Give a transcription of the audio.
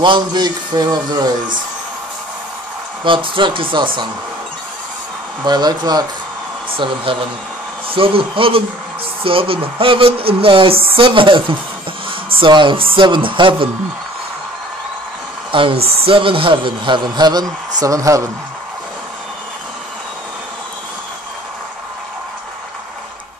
One big fail of the race. But track is awesome. By Leclerc, 7 heaven, 7 heaven, 7 heaven, and 7. So I'm 7 heaven. I'm 7 heaven, heaven, heaven, 7 heaven.